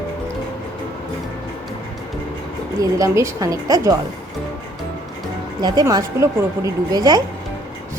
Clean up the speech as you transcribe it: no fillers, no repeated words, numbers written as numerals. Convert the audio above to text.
দিয়ে দিলাম বেশ খানিকটা জল, যাতে মাছগুলো পুরোপুরি ডুবে যায়।